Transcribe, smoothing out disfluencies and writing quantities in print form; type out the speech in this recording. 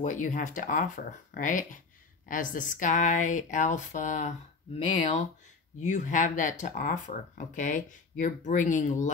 What you have to offer, right? As the Sky Alpha male, you have that to offer, okay? You're bringing